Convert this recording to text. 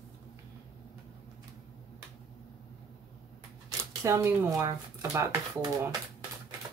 Tell me more about the Fool.